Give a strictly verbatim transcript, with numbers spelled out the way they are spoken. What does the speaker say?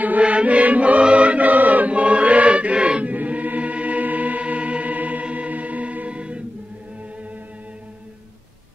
N'impundu mureke.